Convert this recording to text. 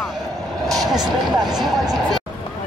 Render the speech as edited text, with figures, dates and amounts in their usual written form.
Expectativa de.